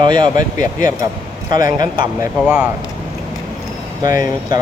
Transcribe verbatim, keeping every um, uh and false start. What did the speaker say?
เราอย่าเอาไปเปรียบเทียบกับค่าแรงขั้นต่ำเลยเพราะว่า ในแต่